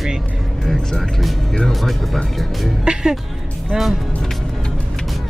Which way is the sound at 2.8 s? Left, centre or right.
Centre.